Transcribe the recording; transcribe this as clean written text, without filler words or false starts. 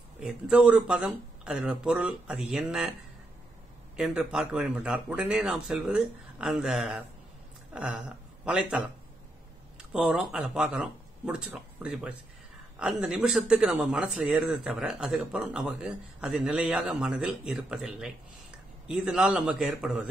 எந்த ஒரு பதம், அதனோட பொருள் அது என்ன என்று பார்க்க வேண்டும் என்றால் உடனே நாம் செல்வது அந்த வலைத்தளம் போகிறோம், அதை பார்க்குறோம், முடிச்சிடும், முடிஞ்சு போச்சு. அந்த நிமிஷத்துக்கு நம்ம மனசில் ஏறுதே தவிர அதுக்கப்புறம் நமக்கு அது நிலையாக மனதில் இருப்பதில்லை. இதனால் நமக்கு ஏற்படுவது.